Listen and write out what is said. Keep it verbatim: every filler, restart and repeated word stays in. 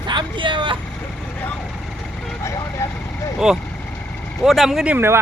สามเทียวะ โอ้ โอ้ดำก็นิ่มเลยวะ